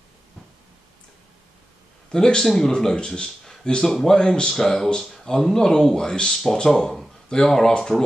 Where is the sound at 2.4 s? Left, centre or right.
Centre.